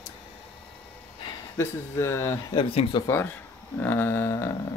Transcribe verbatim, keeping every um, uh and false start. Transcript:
This is uh, everything so far. Uh,